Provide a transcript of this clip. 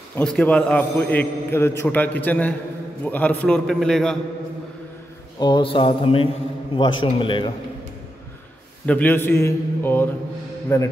उसके बाद आपको एक छोटा किचन है, वो हर फ्लोर पे मिलेगा और साथ हमें वॉशरूम मिलेगा, WC और वैनिटी।